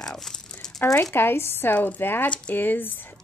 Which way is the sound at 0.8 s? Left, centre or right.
Left.